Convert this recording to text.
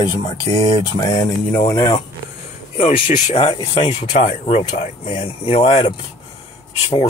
Raising my kids, man, and you know, and now, you know, it's just things were tight, real tight, man. You know, I had a sports.